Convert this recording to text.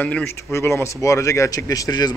Tüp uygulaması bu araca gerçekleştireceğiz.